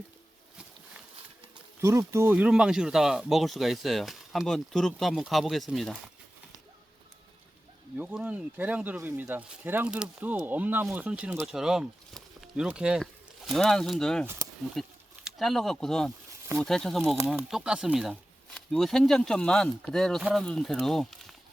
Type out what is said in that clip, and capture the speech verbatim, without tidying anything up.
두릅도 이런 방식으로 다 먹을 수가 있어요. 한번 두릅도 한번 가보겠습니다. 요거는 개량 두릅입니다. 개량 두릅도 엄나무 순 치는 것처럼 이렇게 연한 순들 이렇게 잘라 갖고선 요거 데쳐서 먹으면 똑같습니다. 요거 생장점만 그대로 살아둔 채로.